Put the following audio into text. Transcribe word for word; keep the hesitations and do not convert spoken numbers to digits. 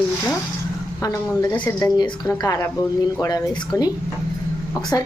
దీంట్లో మనం ముందుగా సిద్ధం చేసుకున్న కారా బూందీని కూడా వేసుకుని ఒకసారి.